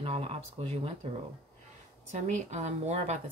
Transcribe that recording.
And all the obstacles you went through. Tell me more about the